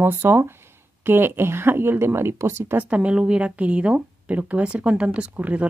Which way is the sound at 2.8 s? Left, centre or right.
Right.